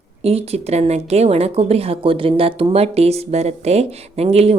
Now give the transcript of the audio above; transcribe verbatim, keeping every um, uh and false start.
ಈ ಚಿತ್ರಾನ್ನಕ್ಕೆ ಒಣ ಕೊಬ್ಬರಿ ಹಾಕೋದ್ರಿಂದ ತುಂಬ ಟೇಸ್ಟ್ ಬರುತ್ತೆ. ನನಗೆ ಇಲ್ಲಿ.